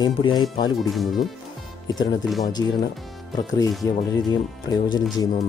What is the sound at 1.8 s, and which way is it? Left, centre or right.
Speech, centre.